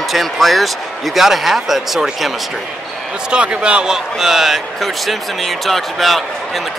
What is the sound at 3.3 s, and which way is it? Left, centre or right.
Speech, centre.